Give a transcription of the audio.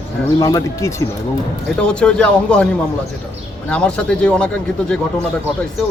মানে ওই মামলাটি কি ছিল এবং এটা হচ্ছে ওই যে অঙ্গহানি মামলা, যেটা মানে আমার সাথে যে অনাকাঙ্ক্ষিত যে ঘটনাটা ঘটাইছে।